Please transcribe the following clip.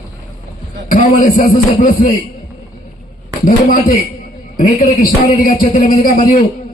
కావలి శాసనసభ్యులు శ్రీ దగుమాటి వెంకట కృష్ణారెడ్డి గారి చేతుల మీదుగా మరియు.